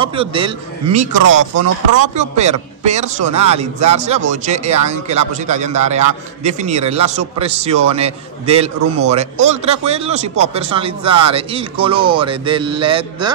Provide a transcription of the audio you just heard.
Proprio del microfono, proprio per personalizzarsi la voce e anche la possibilità di andare a definire la soppressione del rumore. Oltre a quello si può personalizzare il colore del LED.